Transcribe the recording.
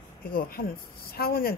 이거 한 4, 5년.